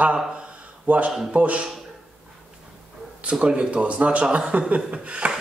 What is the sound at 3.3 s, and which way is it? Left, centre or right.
Speech, centre.